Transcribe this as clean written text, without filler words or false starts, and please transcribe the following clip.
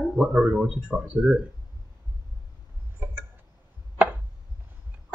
What are we going to try today?